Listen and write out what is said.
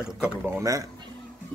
A couple on that.